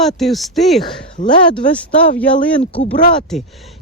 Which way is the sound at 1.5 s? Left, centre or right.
Centre.